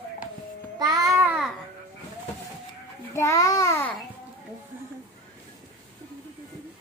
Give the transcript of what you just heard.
Ta. Da.